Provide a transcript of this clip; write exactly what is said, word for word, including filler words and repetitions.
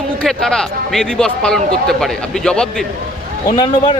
মুখে তারা মে দিবস পালন করতে পারে? আপনি জবাব দিন। অন্যান্যবার।